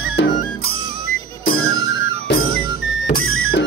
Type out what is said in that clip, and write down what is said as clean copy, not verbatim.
(no speech)